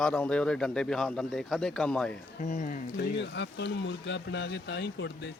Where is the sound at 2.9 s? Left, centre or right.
Left.